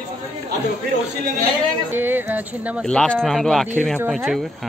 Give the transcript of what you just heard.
ये लास्ट में हम लोग आखिर में यहाँ पहुँचे हुए। हाँ।